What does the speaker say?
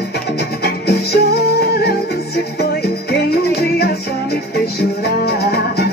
Chorando se foi quem um dia só me fez chorar.